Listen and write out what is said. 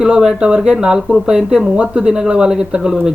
Kilo watt ಅವರ್ಗೆ 4 ರೂಪಾಯಿಯಂತೆ 30 ದಿನಗಳ ಒಳಗೆ ತಗಲುವ.